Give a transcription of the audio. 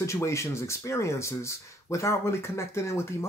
Situations, experiences, without really connecting in with emotion.